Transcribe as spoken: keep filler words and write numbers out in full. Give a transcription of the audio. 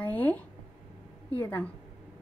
Iya, Tang.